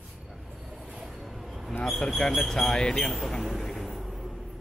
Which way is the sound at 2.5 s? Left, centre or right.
Centre.